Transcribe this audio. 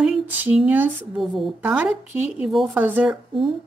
Correntinhas, vou voltar aqui e vou fazer um